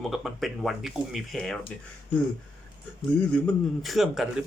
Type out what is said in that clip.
มันเป็นวันที่กูมีแผลแบบนี้ หรือมันเชื่อมกันหรือ